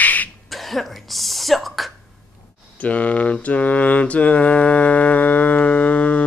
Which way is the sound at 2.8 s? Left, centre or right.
Left.